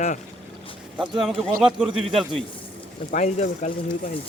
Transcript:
তাহলে তুই আমাকে বরবাদ করে দিবি তাহলে তুই। পানি দিতে হবে কালকে, শুধু পানি।